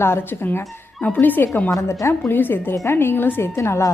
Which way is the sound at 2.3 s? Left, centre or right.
Left.